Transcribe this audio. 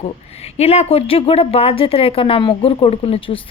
ఇలా కొద్దిగా కూడా బాధ్యత లేక నా ముగ్గురు కొడుకుల్ని చూస్తూ.